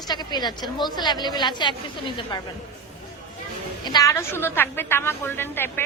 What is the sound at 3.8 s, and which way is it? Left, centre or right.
A woman's voice, centre.